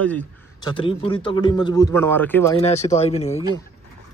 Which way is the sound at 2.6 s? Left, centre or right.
Centre.